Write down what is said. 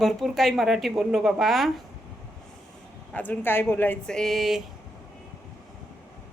भरपूर काही मराठी बोललो बाबा. अजून काय बोलायचं आहे?